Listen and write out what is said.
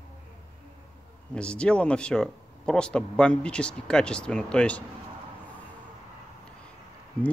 Сделано все просто бомбически качественно. То есть.